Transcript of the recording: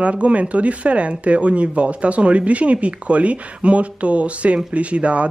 Un argomento differente ogni volta. Sono libricini piccoli, molto semplici da